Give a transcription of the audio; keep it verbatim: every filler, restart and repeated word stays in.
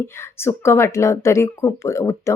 सुक्कं वाटलं तरी खूप उत्तम.